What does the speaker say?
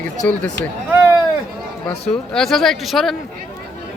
চলতেছে বাসুর। আচ্ছা আচ্ছা, একটু সরেন।